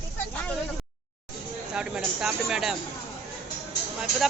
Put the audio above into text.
சாப்பிடு மேடம், சாப்பிடு மேடம். இப்போதான்.